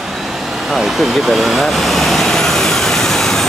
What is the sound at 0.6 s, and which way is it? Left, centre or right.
Vehicle, centre.